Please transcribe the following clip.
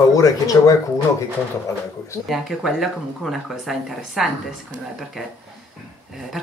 Paura che c'è qualcuno che controlla questo. E anche quella comunque è una cosa interessante secondo me, perché.